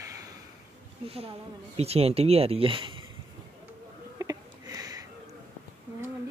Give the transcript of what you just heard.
मीठा डाला मैंने। पीछे आंटी भी आ रही है।